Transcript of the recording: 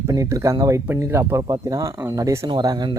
பண்ணிட்டு இருக்காங்க. வெயிட் பண்ணிட்டு அப்புறம் பார்த்தீங்கன்னா நடேசன் வராங்க.